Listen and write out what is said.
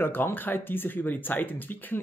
Krankheit, die sich über die Zeit entwickeln.